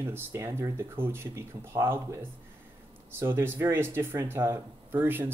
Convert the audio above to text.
Of the standard the code should be compiled with. So there's various different versions.